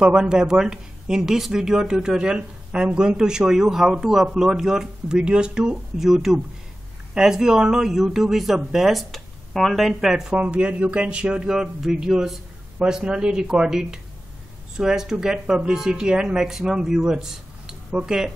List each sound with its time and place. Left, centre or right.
0.0 s speech: centre
10.3 s speech: centre